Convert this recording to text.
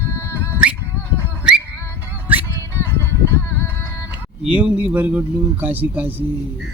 ఏముంది బరిగొడ్లు కాసి కాసి.